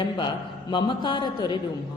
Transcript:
ಎಂಬ ಮಮಕಾರ ತೊರೆದು.